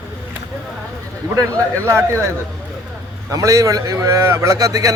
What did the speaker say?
ഇവിടെ എള്ള ആട്ടിയതായത്. നമ്മൾ ഈ വിളക്കത്തിക്കാൻ.